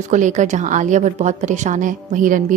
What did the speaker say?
को लेकर जहां आलिया भट्ट बहुत परेशान है, वहीं रणबीर।